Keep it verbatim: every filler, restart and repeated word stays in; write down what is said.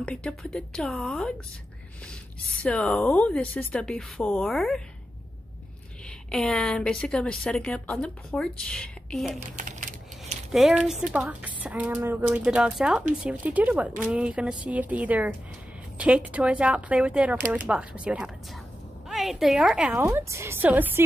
Picked up for the dogs. So this is the before. And basically I'm setting up on the porch, and there's the box. I am gonna go lead the dogs out and see what they do to it. We're gonna see if they either take the toys out, play with it, or play with the box. We'll see what happens. All right, they are out. So let's see.